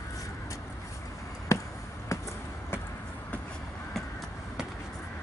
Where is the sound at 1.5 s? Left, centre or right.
Left.